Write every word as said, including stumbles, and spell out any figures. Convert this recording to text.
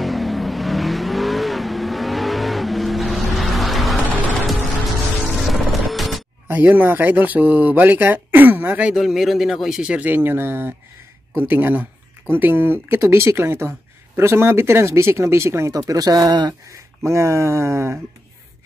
Ayun mga ka-idol, so balik ka mga ka-idol, meron din ako i-share sa inyo na kunting ano, kunting, ito basic lang ito. Pero sa mga veterans, basic na basic lang ito. Pero sa mga